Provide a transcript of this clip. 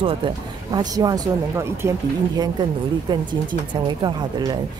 做的。那希望说能够一天比一天更努力、更精进，成为更好的人。